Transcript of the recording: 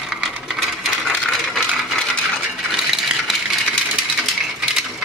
(no speech)